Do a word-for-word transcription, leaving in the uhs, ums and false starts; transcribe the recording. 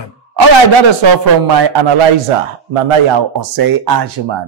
All right, that is all from my analyzer, Nana Yaw Osei Ajiman.